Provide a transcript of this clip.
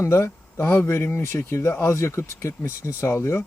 Da daha verimli şekilde az yakıt tüketmesini sağlıyor.